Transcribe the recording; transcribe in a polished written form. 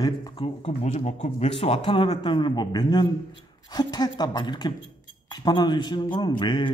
그 뭐지, 뭐 그 맥스 와타나베 때문에 뭐 몇 년 후퇴했다 막 이렇게 비판하시는 거는 왜?